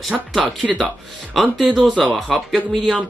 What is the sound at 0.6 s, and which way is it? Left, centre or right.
Speech, centre.